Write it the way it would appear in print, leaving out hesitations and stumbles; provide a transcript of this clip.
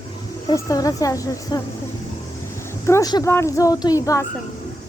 Restauracja, restauracja. Proszę bardzo, oto i basen.